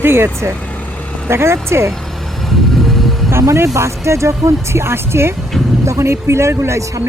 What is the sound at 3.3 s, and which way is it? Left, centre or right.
Speech, right.